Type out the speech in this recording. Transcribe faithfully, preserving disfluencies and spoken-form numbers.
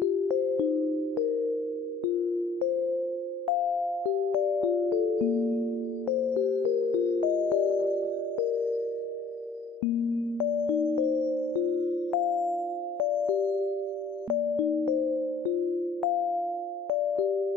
(no speech)